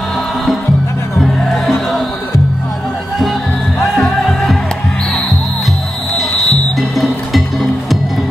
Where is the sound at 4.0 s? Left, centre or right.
Centre.